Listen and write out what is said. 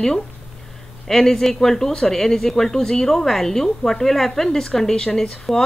N is equal to, sorry, n is equal to 0 value, what will happen? This condition is false.